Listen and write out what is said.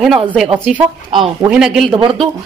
هنا زي القطيفه. وهنا جلد برضو.